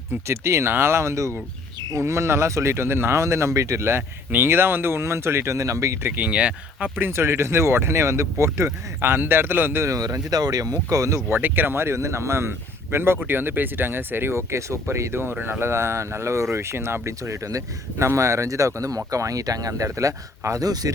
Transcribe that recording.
சித்தி நான்லாம் வந்து உண்மைன்னெல்லாம் சொல்லிட்டு வந்து நான் வந்து நம்பிட்டு இல்லை, நீங்கள் தான் வந்து உண்மைன்னு சொல்லிட்டு வந்து நம்பிக்கிட்டு இருக்கீங்க அப்படின்னு சொல்லிட்டு வந்து உடனே வந்து போட்டு அந்த இடத்துல வந்து ரஞ்சிதாவுடைய மூக்கை வந்து உடைக்கிற மாதிரி வந்து நம்ம வெண்பாக்குட்டி வந்து பேசிட்டாங்க. சரி ஓகே சூப்பர், இதுவும் ஒரு நல்ல ஒரு விஷயந்தான் அப்படின்னு சொல்லிட்டு வந்து நம்ம ரஞ்சிதாவுக்கு வந்து மொக்கை வாங்கிட்டாங்க அந்த இடத்துல. அதுவும்.